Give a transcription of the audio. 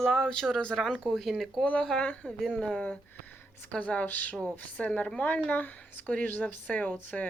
Була вчора зранку у гінеколога, він сказав, що все нормально, скоріш за все, оце.